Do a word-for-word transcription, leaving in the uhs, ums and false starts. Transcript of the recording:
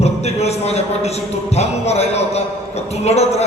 प्रत्येक वेळेस माझ्या पाठीशी तो ठाम उभा राहिला होता का तू लढत राह.